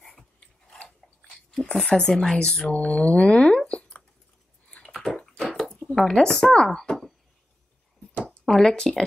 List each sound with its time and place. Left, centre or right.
1.5 s speech: centre
2.7 s a sound: left
4.8 s dog: centre
5.9 s speech: centre
8.5 s speech: centre